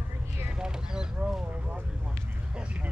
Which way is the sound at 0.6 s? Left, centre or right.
Centre.